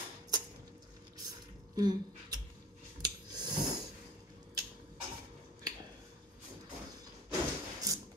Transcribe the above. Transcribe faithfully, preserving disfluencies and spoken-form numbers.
Mm.